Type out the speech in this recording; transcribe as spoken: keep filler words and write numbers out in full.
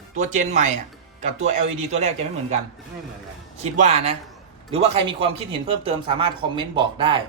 ตัว gen ใหม่อ่ะกับตัว LED ตัวแรกจะไม่เหมือนกัน ไม่เหมือนกัน คิดว่านะ หรือว่าใครมีความคิดเห็นเพิ่มเติมสามารถคอมเมนต์บอกได้